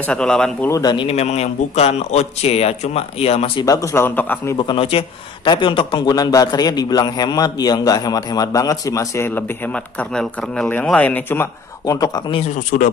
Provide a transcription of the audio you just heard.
180 dan ini memang yang bukan OC ya. Cuma ya masih bagus lah untuk Agni bukan OC. Tapi untuk penggunaan baterainya dibilang hemat ya nggak hemat-hemat banget sih, masih lebih hemat kernel-kernel yang lain ya. Cuma untuk Agni sudah